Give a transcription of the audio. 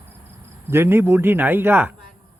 เย็นนี้บุญที่ไหนอีกล่ะ